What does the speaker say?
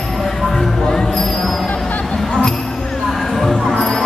ไม่ทันหัวเมีย